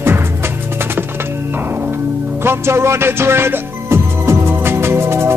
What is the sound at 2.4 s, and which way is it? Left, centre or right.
Music, right.